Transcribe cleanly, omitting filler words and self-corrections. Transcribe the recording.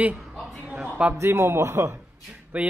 PUBG momo. तो ये।